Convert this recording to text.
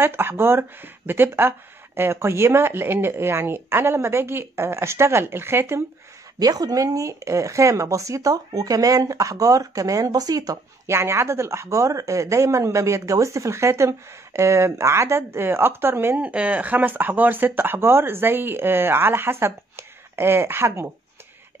احجار بتبقى قيمة، لأن يعني أنا لما باجي اشتغل الخاتم بياخد مني خامة بسيطة وكمان احجار كمان بسيطة. يعني عدد الأحجار دايما ما بيتجاوزش في الخاتم عدد أكتر من 5 احجار، 6 احجار، زي على حسب حجمه.